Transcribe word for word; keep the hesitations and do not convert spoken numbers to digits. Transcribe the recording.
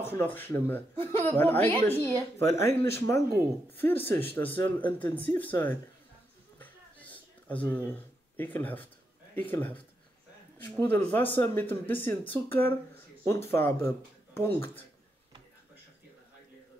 Noch schlimmer. Weil eigentlich, die. Weil eigentlich Mango, Pfirsich, das soll intensiv sein. Also ekelhaft, ekelhaft. Sprudelwasser mit ein bisschen Zucker und Farbe. Punkt.